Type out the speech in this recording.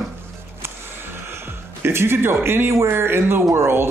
If you could go anywhere in the world,